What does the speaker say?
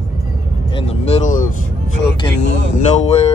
In the middle of fucking nowhere.